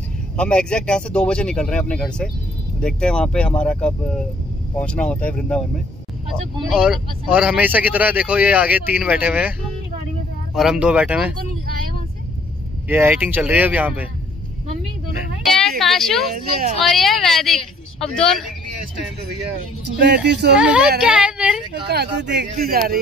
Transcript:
हम एग्जैक्ट यहाँ से 2 बजे निकल रहे हैं अपने घर से। देखते हैं वहाँ पे हमारा कब पहुँचना होता है वृंदावन में। अच्छा, और हमेशा की तरह देखो ये आगे 3 बैठे हुए हैं और हम 2 बैठे हुए हैं। ये एडिटिंग चल रही है अब यहाँ पे। मम्मी दोनों भाई। ये काशू और ये वैदिक। अब दोनों इस टाइम पे भैया वैदिक क्या है फिर? काशू देखती जा रही।